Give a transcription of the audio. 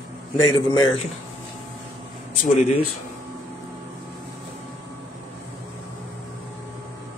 Native American. That's what it is.